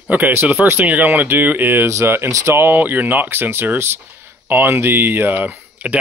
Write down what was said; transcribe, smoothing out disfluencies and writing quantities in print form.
Okay, so the first thing you're going to want to do is install your knock sensors on the adapter.